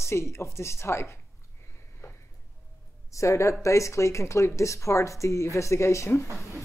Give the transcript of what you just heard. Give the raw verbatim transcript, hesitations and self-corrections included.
C of this type. So that basically concluded this part of the investigation.